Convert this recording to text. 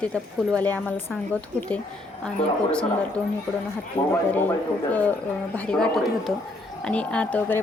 तिथं फुलवाले आम्हाला सांगत होते आणि खूप सुंदर दोन्हीकडून हत्ती वगैरे खूप भारी वाटत होतं आणि आत वगैरे.